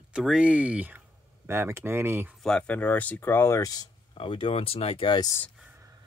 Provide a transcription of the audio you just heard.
3, Matt McNaney, Flat Fender RC Crawlers. How we doing tonight, guys?